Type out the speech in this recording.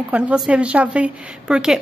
Quando você já vê, porque